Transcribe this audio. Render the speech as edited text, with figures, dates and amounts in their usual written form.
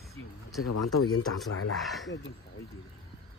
这个豌豆已经长出来了。这就好一点。